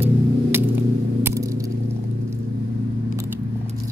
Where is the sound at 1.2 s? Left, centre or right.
Centre.